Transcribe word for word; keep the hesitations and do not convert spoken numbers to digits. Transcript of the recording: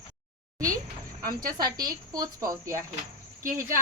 ही आमच्यासाठी एक पोचपावती आहे की ह्याच्या.